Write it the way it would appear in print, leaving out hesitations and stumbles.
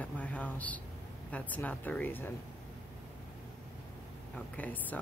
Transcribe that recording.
At my house. That's not the reason. Okay, so.